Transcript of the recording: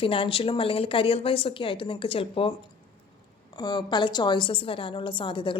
ഫിനാൻഷ്യലും അല്ലെങ്കിൽ career wise ഒക്കെ ആയിട്ട് നിങ്ങൾക്ക് ചിലപ്പോൾ പല ചോയ്സസ് വരാനുള്ള സാധ്യതകൾ.